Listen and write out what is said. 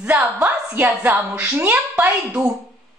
За вас я замуж не пойду.